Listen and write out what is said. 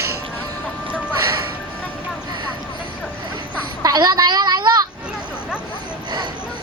Tak gerak, tak gerak, tak gerak.